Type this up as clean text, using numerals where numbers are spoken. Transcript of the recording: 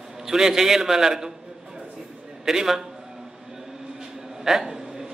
சூனியம் செய்யலுமா எல்லாருக்கும் தெரியுமா?